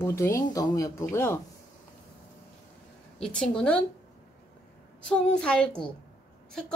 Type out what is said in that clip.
모드잉 너무 예쁘고요. 이 친구는 송살구.